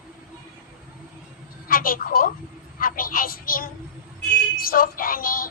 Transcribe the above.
આ દેખો, આપણી ice cream soft અને